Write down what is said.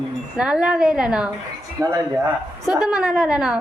நல்லாவே இல்லைண்ணா. நல்லா இல்லையா? சுத்தமாக நல்லா இல்லைண்ணா.